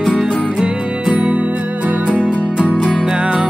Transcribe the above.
In here now.